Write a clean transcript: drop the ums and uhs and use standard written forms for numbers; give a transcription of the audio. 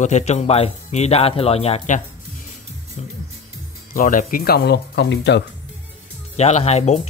Có thể trưng bày nghi đa thể loại nhạc nha. Loa đẹp kiến công luôn, không điểm trừ. Giá là 24.